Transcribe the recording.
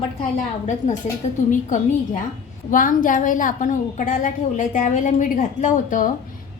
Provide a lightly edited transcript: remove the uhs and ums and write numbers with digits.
आंबट खायला आवडत नसेल तर तुम्ही कमी घ्या. वाम ज्या वेळेला आपण उकडायला ठेवलं आहे त्यावेळेला मीठ घातलं होतं.